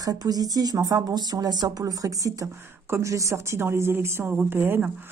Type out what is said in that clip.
Très positif, mais enfin bon, si on la sort pour le Frexit, comme je l'ai sorti dans les élections européennes,